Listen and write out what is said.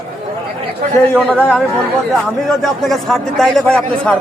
সেই অনুযায়ী আমি বলবো যে আমি যদি আপনাকে ছাড় দিই তাইলে ভাই আপনি ছাড়।